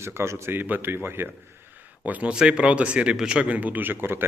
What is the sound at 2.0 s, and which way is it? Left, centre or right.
A man's voice, right.